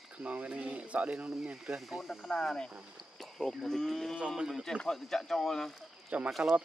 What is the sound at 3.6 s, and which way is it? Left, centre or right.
Speech, centre.